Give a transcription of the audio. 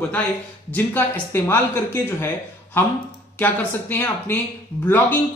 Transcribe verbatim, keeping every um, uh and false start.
बताए जिनका इस्तेमाल करके जो है हम क्या कर सकते हैं, अपने ब्लॉगिंग।